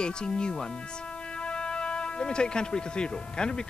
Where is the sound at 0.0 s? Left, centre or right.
Centre.